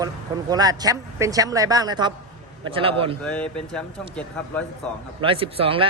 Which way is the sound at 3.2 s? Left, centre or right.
Centre.